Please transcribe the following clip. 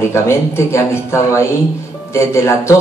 Que han estado ahí desde las 2.